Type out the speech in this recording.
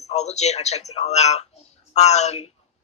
All legit. I checked it all out.